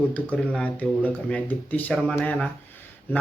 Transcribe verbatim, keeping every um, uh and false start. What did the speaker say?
कौतुक करेल ना तेवढं कमी आहे. दीप्ती शर्मा नाही ना.